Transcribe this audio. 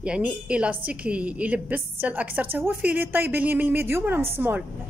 يعني إلاستيك يلبس حتى الأكثر. حتى هو فيه les tailles بان لي من ال médium ولا من السمول؟